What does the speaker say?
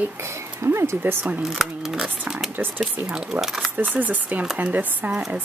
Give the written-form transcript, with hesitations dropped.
I'm going to do this one in green this time just to see how it looks. This is a Stampendous set as